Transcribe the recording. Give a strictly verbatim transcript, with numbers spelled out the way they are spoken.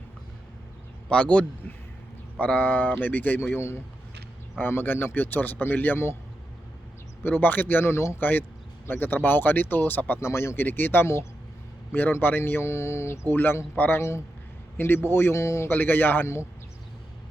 Pagod para maibigay mo yung ah, magandang future sa pamilya mo. Pero bakit gano'n, no? Kahit nagtatrabaho ka dito, sapat naman yung kinikita mo, meron pa rin yung kulang, parang hindi buo yung kaligayahan mo.